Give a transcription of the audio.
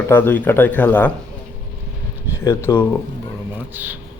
কাটা দুই কাটায় খেলা, সেহেতু বড় মাছ।